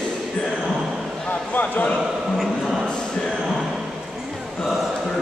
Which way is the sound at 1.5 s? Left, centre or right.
Left.